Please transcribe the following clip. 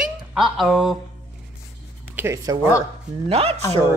Uh-oh. Okay, so we're not sure.